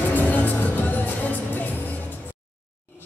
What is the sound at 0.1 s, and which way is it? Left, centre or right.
Music, left.